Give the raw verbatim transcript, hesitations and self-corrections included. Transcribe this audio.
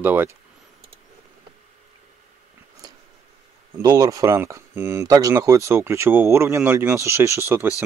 Продавать. Доллар-франк. Также находится у ключевого уровня ноль девяносто шесть шестьсот восемнадцать.